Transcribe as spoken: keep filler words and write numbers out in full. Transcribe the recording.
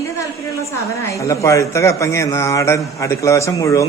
താല്പര്യമുള്ള സാധനമായിരുന്നു. നല്ല പഴുത്ത കപ്പങ്ങ, നാടൻ, അടുക്കള വശം മുഴുവൻ.